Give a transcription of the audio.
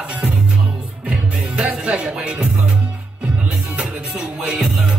Clothes, pimping, 10 seconds. Way to flirt. I listen to the two-way alert.